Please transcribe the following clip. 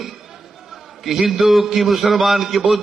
কি হিন্দু, কি মুসলমান, কি বৌদ্ধ।